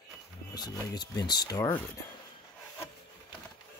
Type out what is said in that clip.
Looks like it's been started.